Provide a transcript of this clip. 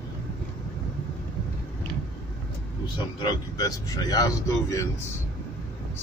Tu są drogi bez przejazdu, więc